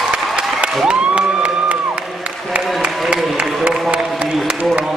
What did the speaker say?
7A, 4 to be your score on.